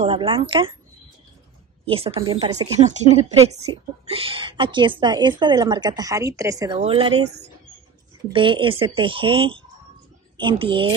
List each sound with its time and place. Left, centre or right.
0.0 s a woman's voice: centre
1.9 s a woman's voice: centre
8.3 s a woman's voice: centre